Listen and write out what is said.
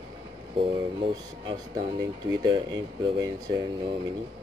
For Most Outstanding Twitter Influencer nominee.